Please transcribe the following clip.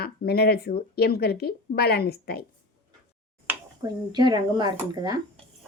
Minerals ఎముకలకి బలాన్ని ఇస్తాయి. కొంచెం రంగు మారుతుంది కదా.